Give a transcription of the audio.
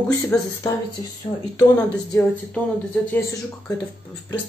Могу себя заставить, и все. И то надо сделать, и то надо сделать. Я сижу какая-то в